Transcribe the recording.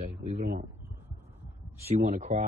Leave it alone. She want to cry.